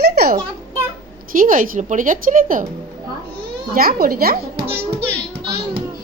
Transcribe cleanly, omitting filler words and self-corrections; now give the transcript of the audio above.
তো ঠিক হয়েছিল, পড়ে যাচ্ছিলে তো, যা পড়ে যা।